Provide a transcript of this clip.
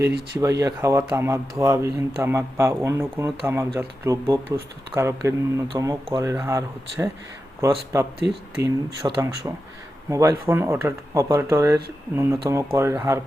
বেড়ি চিবাইয়া খাওয়া তামাক, ধোঁয়াবিহীন তামাক বা অন্য কোনো তামাকজাত দ্রব্য প্রস্তুতকারকের ন্যূনতম করের হার হচ্ছে গ্রস প্রাপ্তির 3%। মোবাইল ফোন অপারেটরের ন্যূনতম করের হার।